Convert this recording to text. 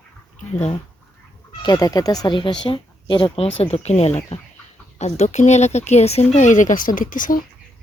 কেতা কেতা চারিপাশে এরকম হচ্ছে দক্ষিণী এলাকা। আর দক্ষিণী এলাকা কী আছে, এই যে গাছটা দেখতেছ?